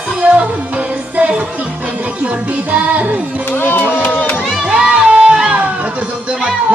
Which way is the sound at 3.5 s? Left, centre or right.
Left.